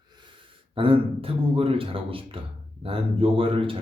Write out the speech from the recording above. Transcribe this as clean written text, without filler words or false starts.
나는 태국어를 잘하고 싶다. 나는 요가를